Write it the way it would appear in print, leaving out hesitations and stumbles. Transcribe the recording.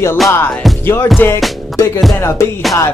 Alive. Your dick bigger than a beehive.